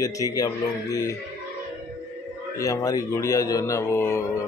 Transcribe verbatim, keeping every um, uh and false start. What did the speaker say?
ठीक है आप लोगों की। ये हमारी गुड़िया जो है ना वो।